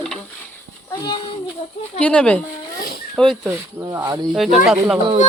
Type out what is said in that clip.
কি নেবে? ওই তো, ওইটা কাতলা মাছ।